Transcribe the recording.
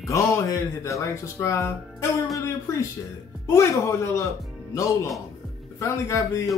Go ahead and hit that like and subscribe, and we really appreciate it. But we ain't gonna hold y'all up no longer. The Family Guy video.